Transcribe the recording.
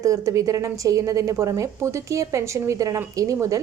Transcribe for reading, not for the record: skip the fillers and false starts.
തീർത്ത് വിതരണം ചെയ്യുന്നതിന് പുറമെ പുതുക്കിയ പെൻഷൻ വിതരണം ഇനി മുതൽ.